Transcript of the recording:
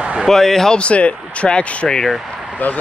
But it helps it track straighter.